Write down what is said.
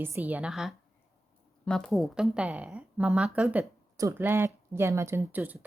สีนะคะ มาผูกตั้งแต่มามักตั้งแต่จุดแรกยันมาจนจุดสุด